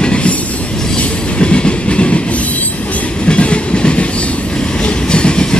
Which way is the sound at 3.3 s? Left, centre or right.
Left.